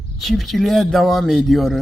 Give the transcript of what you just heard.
Çiftçiliğe devam ediyorum.